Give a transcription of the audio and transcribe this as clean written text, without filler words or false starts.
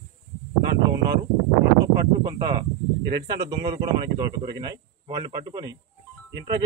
దాంట్లో ఉన్నారు. వాటితో పాటు కొంత ఈ రెడ్ శాండర్ దొంగలు కూడా మనకి దొరికినాయి. వాళ్ళని పట్టుకొని.